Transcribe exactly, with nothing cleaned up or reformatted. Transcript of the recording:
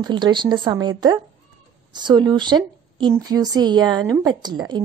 ഫിൽട്രേഷൻ്റെ സമയത്ത് solution infuse ചെയ്യാനും പറ്റില്ല.